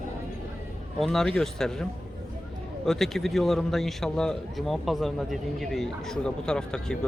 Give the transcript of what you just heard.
Onları gösteririm. Öteki videolarımda inşallah Cuma pazarında dediğim gibi şurada bu taraftaki.